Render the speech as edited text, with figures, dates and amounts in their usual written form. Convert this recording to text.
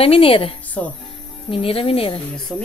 É mineira? Sou. Mineira, mineira. Eu sou.